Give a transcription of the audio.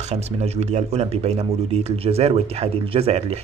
5 من جويلية الأولمبي بين مولودية الجزائر واتحاد الجزائر.